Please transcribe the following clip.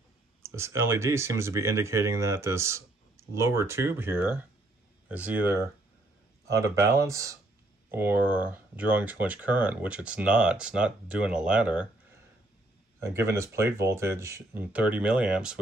This LED seems to be indicating that this lower tube here is either out of balance or drawing too much current, which it's not. It's not doing a ladder. And given this plate voltage, 30 milliamps,